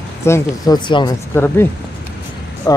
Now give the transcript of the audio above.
Centru socijalne skrbi.